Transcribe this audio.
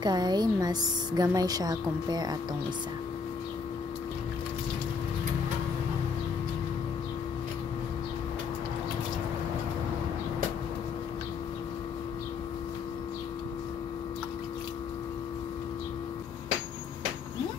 Kay mas gamay siya compare atong isa.